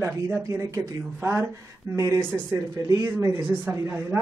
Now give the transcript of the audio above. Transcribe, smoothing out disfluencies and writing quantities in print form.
La vida tiene que triunfar, mereces ser feliz, mereces salir adelante.